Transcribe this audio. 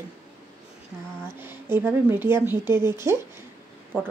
আর এইভাবে মিডিয়াম হিটে রেখে পটল।